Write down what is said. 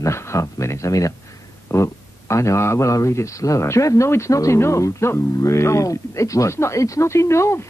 And a half minutes. I mean, well, I know. Well, I read it slower. Trev, no, it's not enough. No, oh, it's just not. It's not enough.